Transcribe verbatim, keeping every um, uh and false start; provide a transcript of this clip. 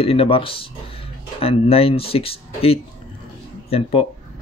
In the box and nine six eight. Yan po.